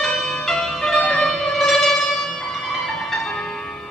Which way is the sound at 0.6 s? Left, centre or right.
Centre.